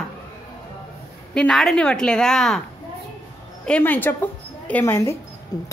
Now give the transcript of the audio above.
నిన్ను ఆడనివ్వట్లేదా? ఏమైంది చెప్పు, ఏమైంది?